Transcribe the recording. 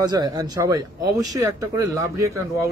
যায়। এন্ড সবাই অবশ্যই একটা করে love react and wow.